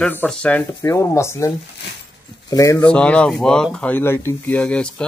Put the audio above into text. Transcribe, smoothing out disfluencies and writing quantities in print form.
100% pure muslin plane सारा work highlighting किया गया इसका।